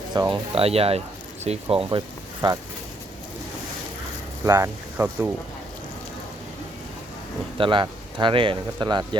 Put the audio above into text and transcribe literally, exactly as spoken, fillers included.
สองตายายซื้อของไปฝาก หลานเข้าตู้ นี่ตลาดท่าแร่นี่ก็ตลาดใหญ่